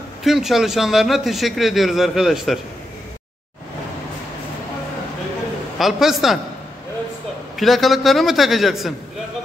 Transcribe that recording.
Tüm çalışanlarına teşekkür ediyoruz arkadaşlar. Alparslan. Evet usta. Plakalıklarını mı takacaksın?